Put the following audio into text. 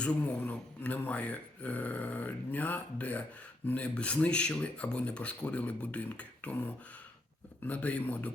Безумовно, немає дня, де не б знищили або не пошкодили будинки. Тому надаємо.